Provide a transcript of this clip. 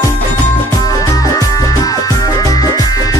(no speech)